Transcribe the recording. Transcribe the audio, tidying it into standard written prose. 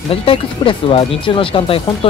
成田エクスプレスは日中の時間帯本当